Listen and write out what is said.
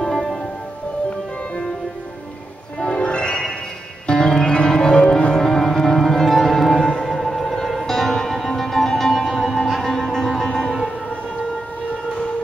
(no speech)